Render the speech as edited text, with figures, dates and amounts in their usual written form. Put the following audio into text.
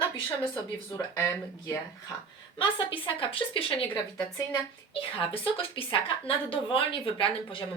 Napiszemy sobie wzór MGH. Masa pisaka, przyspieszenie grawitacyjne i H, wysokość pisaka nad dowolnie wybranym poziomem.